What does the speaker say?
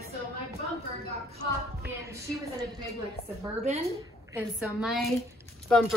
So my bumper got caught, and she was in a big like Suburban, and so my bumper.